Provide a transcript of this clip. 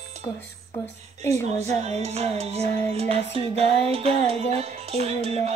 Kos, kos, is la si da da da.